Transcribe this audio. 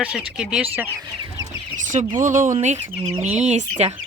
Трошечки більше, щоб було у них місця.